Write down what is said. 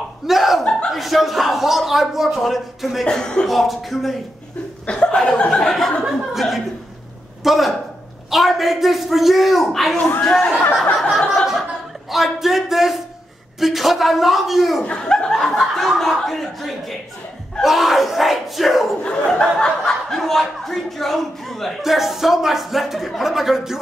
No! It shows how hard I worked on it to make you hot Kool-Aid. I don't care. Brother, I made this for you! I don't care! I did this because I love you! I'm still not gonna drink it! I hate you! You know what? Drink your own Kool-Aid. There's so much left of it. What am I gonna do?